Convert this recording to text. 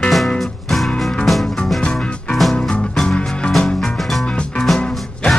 (no speech)